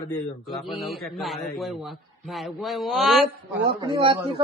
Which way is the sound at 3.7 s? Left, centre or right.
Centre.